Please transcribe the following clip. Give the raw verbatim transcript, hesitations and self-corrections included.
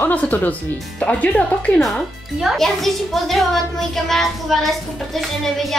Ona se to dozví. A děda taky, ne? Jo. Já chci ještě pozdravovat moji kamarádku Vanesku, protože neviděla.